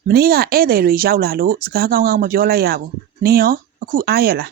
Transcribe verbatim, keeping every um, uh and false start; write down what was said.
မနေ့ကဧည့်သည်တွေရောက်လာလို့စကားကောင်းကောင်းမပြောလိုက်ရဘူး။နင်ရောအခုအားရဲ့လား။